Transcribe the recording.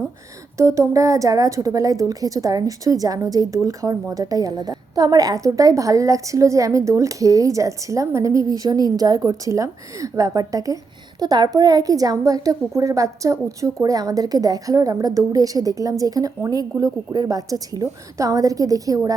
তো তোমরা যারা ছোটোবেলায় দোল খেয়েছো তারা নিশ্চয়ই জানো যে এই দোল খাওয়ার মজাটাই আলাদা। তো আমার এতটাই ভালো লাগছিল যে আমি দোল খেয়েই যাচ্ছিলাম, মানে আমি ভীষণ এনজয় করছিলাম ব্যাপারটাকে। তো তারপরে আর কি জাম্বো একটা কুকুরের বাচ্চা উঁচু করে আমাদেরকে দেখালো, আর আমরা দৌড়ে এসে দেখলাম যে এখানে অনেকগুলো কুকুরের বাচ্চা ছিল। তো আমাদেরকে দেখে ওরা